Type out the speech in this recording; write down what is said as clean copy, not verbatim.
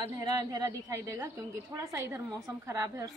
अंधेरा अंधेरा दिखाई देगा क्योंकि थोड़ा सा इधर मौसम खराब है और।